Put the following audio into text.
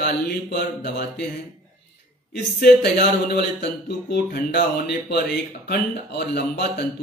चालनी पर दबाते हैं। इससे तैयार होने वाले तंतु को ठंडा होने पर एक अखंड और लंबा तंतु।